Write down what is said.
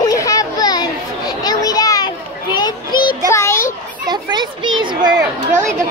We have buns and we have frisbee bite. The frisbees were really the